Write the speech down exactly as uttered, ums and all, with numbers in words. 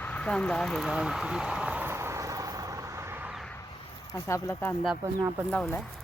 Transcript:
कांदा आहे बघा इथे. असा आपला कांदा पण आपण लावलाय.